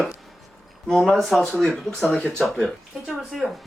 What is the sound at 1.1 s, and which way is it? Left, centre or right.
Speech, centre.